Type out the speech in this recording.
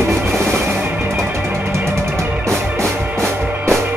(no speech)